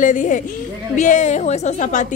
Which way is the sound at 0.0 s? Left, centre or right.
Left.